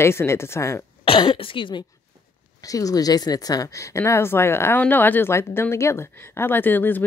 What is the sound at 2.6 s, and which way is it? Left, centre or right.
Speech, left.